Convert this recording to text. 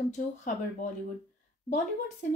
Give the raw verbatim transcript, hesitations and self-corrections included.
To Khabar Bollywood. Bollywood.